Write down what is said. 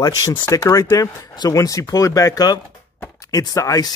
Collection sticker right there. So once you pull it back up, it's the